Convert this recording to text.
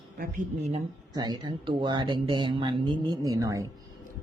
ป้าพิษมีน้ำใสทั้งตัวแดงๆมันนิดๆหน่อยๆ